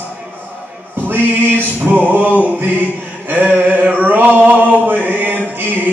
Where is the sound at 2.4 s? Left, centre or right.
Right.